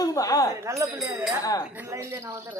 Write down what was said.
சரி, நல்ல பிள்ளையா உன் லைன்லயே நான் வந்துடுறேன்.